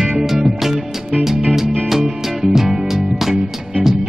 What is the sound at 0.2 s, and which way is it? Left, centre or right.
Music, centre.